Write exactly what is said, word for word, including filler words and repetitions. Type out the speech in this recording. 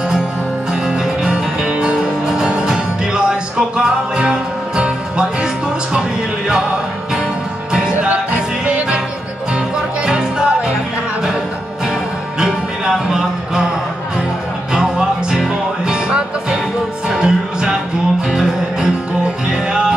Tilaisko kaljan vai istuisko hiljaa? Kestääkö siivet? Kestääkö pilvet? Nyt minä matkaan kauaksi pois. Mä oon tosi flunssa. Tylsän tunteen nyt kokea.